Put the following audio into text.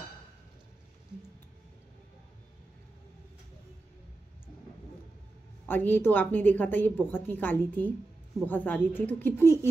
और ये तो आपने देखा था, ये बहुत ही काली थी, बहुत सारी थी, तो कितनी।